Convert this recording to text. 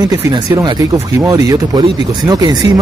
Financiaron a Keiko Fujimori y otros políticos, sino que encima